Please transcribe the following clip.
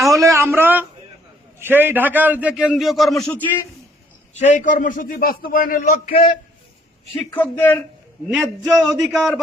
তাহলে আমরা সেই ঢাকার যে কেন্দ্রীয় কর্মসূচি, সেই কর্মসূচি বাস্তবায়নের লক্ষ্যে শিক্ষকদের ন্যায্য অধিকার।